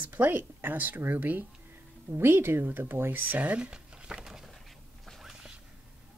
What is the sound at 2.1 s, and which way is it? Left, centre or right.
Speech, right.